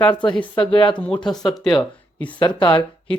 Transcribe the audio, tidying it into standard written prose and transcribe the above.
सरकारचं हे सगळ्यात मोठं सत्य की सरकार ही.